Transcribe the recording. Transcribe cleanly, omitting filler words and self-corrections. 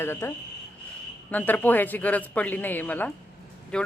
जातं. नंतर पोह्याची गरज पडली नाही आहे मला. जेवढं.